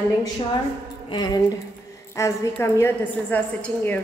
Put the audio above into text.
Standing shower, and as we come here, this is our sitting area.